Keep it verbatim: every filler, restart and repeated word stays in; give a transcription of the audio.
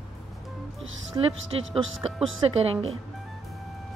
Slip stitch उस उससे करेंगे।